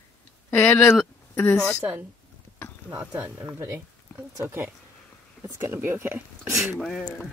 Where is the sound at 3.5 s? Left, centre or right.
Right.